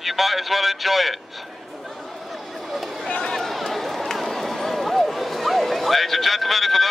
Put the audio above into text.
You might as well enjoy it. Ladies and gentlemen, for